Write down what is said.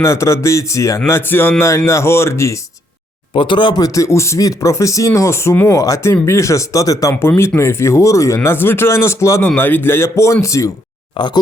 Традиція, національна гордість. Потрапити у світ професійного сумо, а тим більше стати там помітною фігурою, надзвичайно складно навіть для японців. А коли